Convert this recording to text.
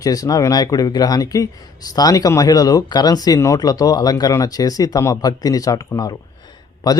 చేసిన వినాయకుడి విగ్రహానికి స్థానిక మహిళలు కరెన్సీ నోట్లతో అలంకరణ చేసి తమ భక్తిని చాటుకున్నారు. 10.